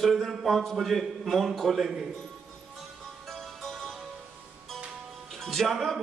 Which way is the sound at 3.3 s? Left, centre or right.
Centre.